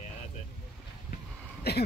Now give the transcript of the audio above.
Yeah, that's it.